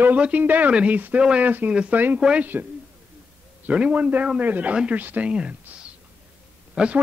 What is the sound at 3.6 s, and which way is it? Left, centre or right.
Speech, right.